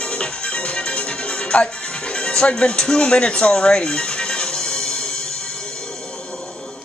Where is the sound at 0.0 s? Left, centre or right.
Left.